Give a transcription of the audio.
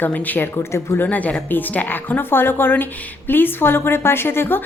Comment, share করতে ভুলো না। যারা পেজটা এখনও ফলো করোনি, প্লিজ ফলো করে পাশে থেকো।